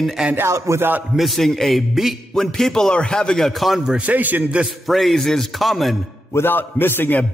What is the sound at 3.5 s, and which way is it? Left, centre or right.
Speech, centre.